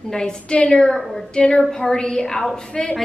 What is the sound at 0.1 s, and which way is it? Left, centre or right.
A woman's voice, left.